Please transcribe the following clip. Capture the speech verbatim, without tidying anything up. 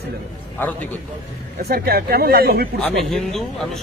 আরতি করতে। স্যার, কেমন লাগলো হবিবপুর? আমি হিন্দু, আমি।